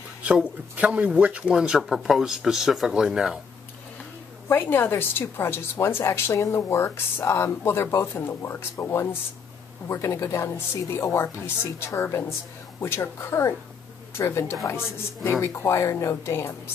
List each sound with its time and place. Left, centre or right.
0.2 s speech: centre
4.5 s speech: left